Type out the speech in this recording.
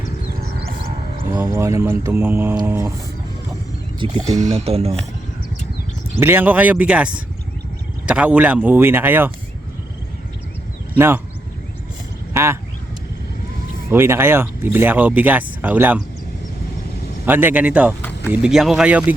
Kawawa naman itong mga chikiting na to, no. Bilihan ko kayo bigas. Tsaka ulam, uuwi na kayo. No? Ha? Uwi na kayo. Bibili ako bigas, tsaka ulam. O, hindi, ganito. Bibigyan ko kayo bigas.